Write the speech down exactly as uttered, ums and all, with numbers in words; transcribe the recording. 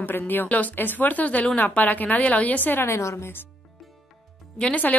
Comprendió. Los esfuerzos de Luna para que nadie la oyese eran enormes. Johnny salió.